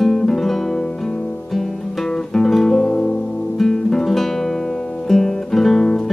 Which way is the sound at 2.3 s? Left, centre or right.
Centre.